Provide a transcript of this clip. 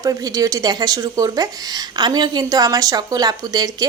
ভিডিওটি দেখা শুরু করবে। আমিও কিন্তু আমার সকল আপুদেরকে।